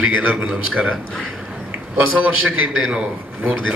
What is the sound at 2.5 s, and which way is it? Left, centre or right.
Speech, right.